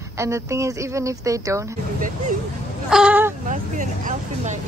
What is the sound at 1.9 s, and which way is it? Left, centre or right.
Speech, right.